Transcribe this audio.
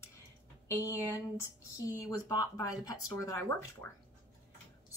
And he was bought by the pet store that I worked for.